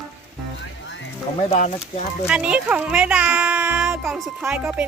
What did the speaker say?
ของแม่ดานะจ๊ะ อันนี้ของแม่ดาวกล่องสุดท้ายก็เป็น